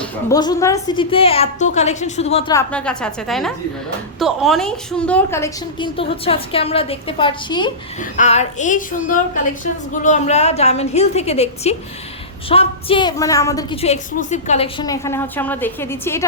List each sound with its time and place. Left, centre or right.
0.0 s a woman's voice: centre
13.8 s a woman's voice: left; by 16.2 s centre